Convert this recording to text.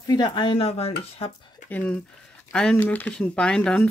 Wieder einer, weil ich habe in allen möglichen Bindern